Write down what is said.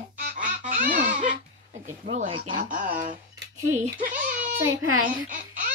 A good roller again. Hey, say hi.